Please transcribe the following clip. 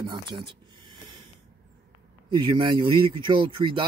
Nonsense. Here's your manual heater control, three